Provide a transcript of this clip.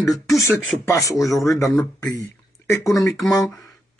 De tout ce qui se passe aujourd'hui dans notre pays. Économiquement,